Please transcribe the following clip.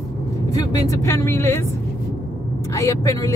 If you've been to Penn Relays, I hear Penn Relays.